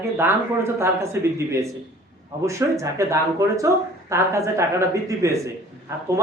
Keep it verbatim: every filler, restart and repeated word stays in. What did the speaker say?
দান করেছো তার কাছে বৃদ্ধি পেয়েছে। অবশ্যই যাকে দান করেছো তার কাছে টাকাটা বৃদ্ধি পেয়েছে। আর তোমার।